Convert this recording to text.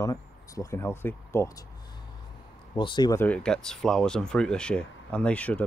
On it, it's looking healthy, but we'll see whether it gets flowers and fruit this year, and they should.